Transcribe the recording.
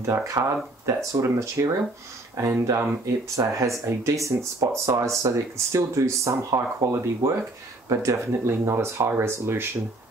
card, that sort of material. And it has a decent spot size so that it can still do some high quality work, but definitely not as high resolution.